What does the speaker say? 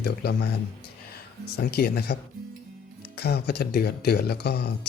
โดยประมาณ สังเกตนะครับ ข้าวก็จะเดือดเดือดแล้วก็